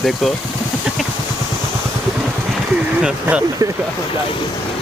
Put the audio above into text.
देखो।